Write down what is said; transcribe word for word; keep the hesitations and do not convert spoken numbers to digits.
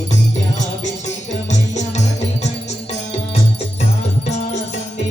దివ్యాభిషేకమయ్య Manikanta. Shasta.